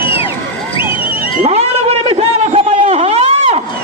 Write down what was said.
4 నిమిషాల సమయం.